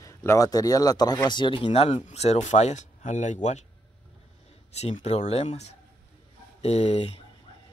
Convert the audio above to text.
La batería la trajo así original, cero fallas, a la igual, sin problemas.